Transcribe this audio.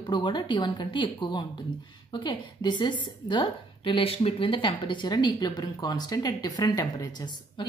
ఎప్పుడు కూడా T1 కంటే ఎక్కువగా ఉంటుంది. Okay, this is the relation between the temperature and equilibrium constant at different temperatures.